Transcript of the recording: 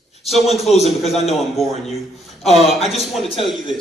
So in closing, because I know I'm boring you, I just want to tell you this.